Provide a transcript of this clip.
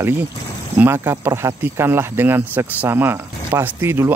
Maka perhatikanlah dengan seksama. Pasti dulu.